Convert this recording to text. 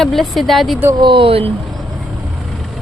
Bless si Daddy doon.